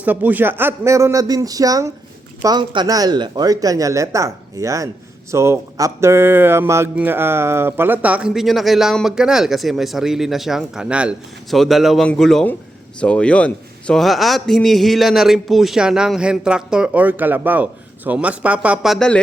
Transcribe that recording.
Na po siya at meron na din siyang pangkanal or kanyaleta. Ayan. So, after palatak, hindi nyo na kailangan magkanal kasi may sarili na siyang kanal. So, dalawang gulong. So, yon. So, at hinihila na rin po siya ng hand tractor or kalabaw. So, mas papapadali.